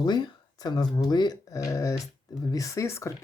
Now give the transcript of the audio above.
Це в нас були віси, скорпіони.